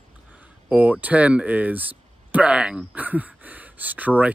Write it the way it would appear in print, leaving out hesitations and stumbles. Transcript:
Or 10 is bang, straight.